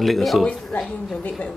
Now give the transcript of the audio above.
Leg also. Always like him the leg.